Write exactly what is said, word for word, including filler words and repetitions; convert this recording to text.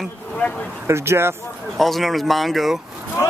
There's Jeff, also known as Mongo.